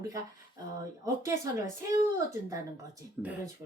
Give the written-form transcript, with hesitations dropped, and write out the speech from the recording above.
우리가 어깨선을 세워준다는 거지. 네. 이런 식으로.